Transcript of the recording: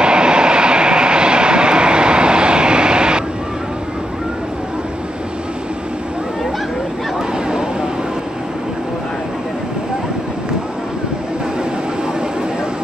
(no speech)